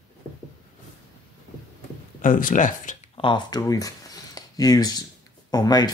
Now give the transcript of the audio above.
Oats left after we've used or made.